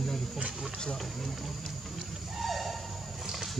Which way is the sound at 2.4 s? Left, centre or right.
Centre.